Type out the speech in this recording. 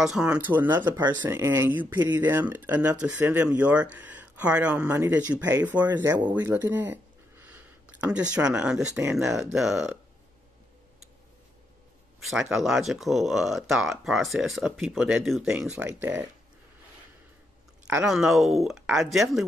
Harm to another person and you pity them enough to send them your hard-earned money that you paid for? Is that what we're looking at? I'm just trying to understand the psychological thought process of people that do things like that. I don't know. I definitely